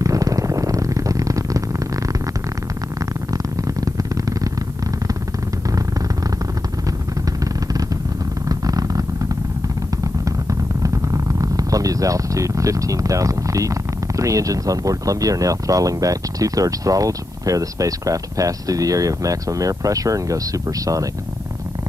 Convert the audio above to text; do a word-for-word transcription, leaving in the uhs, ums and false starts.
Columbia's altitude fifteen thousand feet. Three engines on board Columbia are now throttling back to two-thirds throttle to prepare the spacecraft to pass through the area of maximum air pressure and go supersonic.